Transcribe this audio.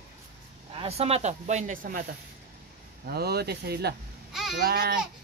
समात, बहिनीलाई समात। हो, त्यसरी ल।